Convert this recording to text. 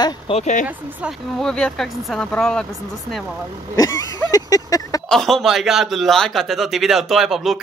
Okej. Jaz sem mislila, da bi mogel videti, kako sem se napravila, ko sem to snemala, ljudje. Oh my god, lajkajte toti video, to je pa bilo.